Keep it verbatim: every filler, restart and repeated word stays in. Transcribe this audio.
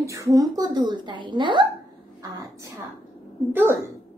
ঝুমকো দুল, তাই না? আচ্ছা, দুল।